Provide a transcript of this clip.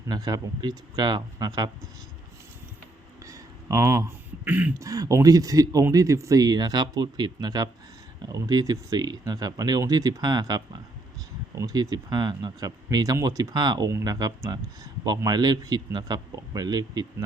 นะครับ องค์ที่19นะครับ อ๋อ องค์ที่14นะครับ พูดผิดนะครับ องค์ที่14นะครับ อันนี้องค์ที่15ครับ องค์ที่15นะครับ มีทั้งหมด15องค์นะครับนะบอกหมายเลขผิดนะครับ บอกหมายเลขผิดนะ